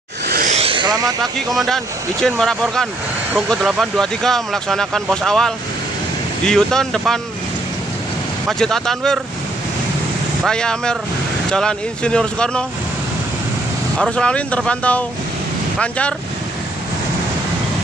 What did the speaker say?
Selamat pagi Komandan, izin melaporkan Rungkut 823 melaksanakan pos awal di U-turn depan Masjid At-Tanwir, Raya Amer, Jalan Insinyur Soekarno. Arus lalu lintas terpantau lancar.